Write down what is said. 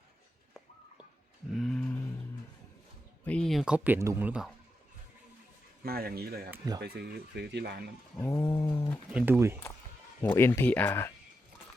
เฮ้ยเขาเปลี่ยนดุมหรือเปล่า มาอย่างนี้เลยครับ เหรอ ไปซื้อที่ร้านนั้น โอ้เห็นดูดิโห NPR.